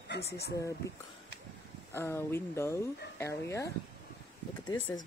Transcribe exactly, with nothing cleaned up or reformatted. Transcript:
This is a big uh, window area. Look at this, there's